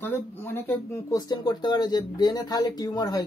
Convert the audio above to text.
তবে অনেকে কোশ্চেন করতে পারে যে ব্রেনে তাহলে টিউমার হয়।